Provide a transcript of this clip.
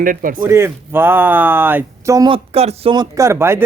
100%। ওরে ভাই, চমৎকার চমৎকার ভাইদের।